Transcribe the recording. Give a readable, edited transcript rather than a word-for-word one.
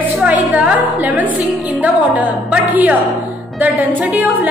That's why the lemon sink in the water. But here, the density of